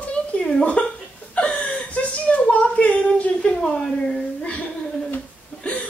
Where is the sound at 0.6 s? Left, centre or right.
Left.